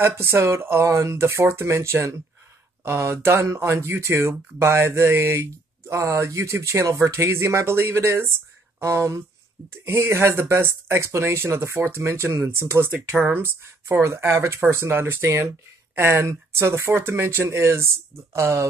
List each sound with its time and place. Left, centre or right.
0.0 s speech: right
12.9 s speech: right
13.3 s speech: right